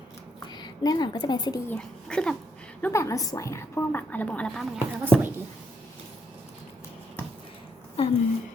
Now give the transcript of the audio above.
ด้านหลังก็จะเป็นซีดีนะคือแบบรูปแบบมันสวยนะ พวกแบบอัลบั้มเนี้ยแล้วก็สวยดี